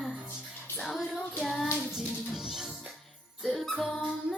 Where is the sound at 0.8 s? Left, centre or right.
Centre.